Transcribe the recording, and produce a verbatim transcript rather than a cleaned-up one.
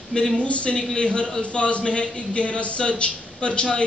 मेरे मुंह से निकले हर अल्फाज में है एक गहरा सच, परछाई।